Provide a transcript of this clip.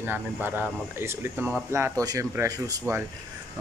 Namin para mag-ayos ulit ng mga plato, syempre as usual.